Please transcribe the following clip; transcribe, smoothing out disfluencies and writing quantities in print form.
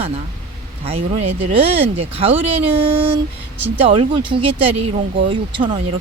많아. 자, 요런 애들은 이제 가을에는 진짜 얼굴 2개짜리 이런 거 6,000원. 이렇게.